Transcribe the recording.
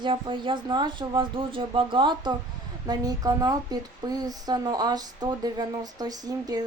Я знаю, що вас дуже багато. На мій канал підписано аж 197.